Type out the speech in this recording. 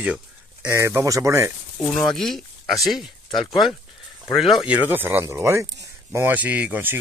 Vamos a poner uno aquí, así, tal cual, por el lado, y el otro cerrándolo, ¿vale? Vamos a ver si consigo.